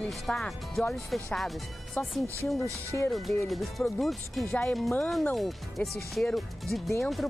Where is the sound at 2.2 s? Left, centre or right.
Right.